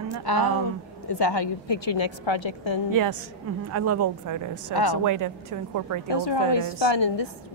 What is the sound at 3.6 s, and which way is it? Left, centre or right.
Speech, right.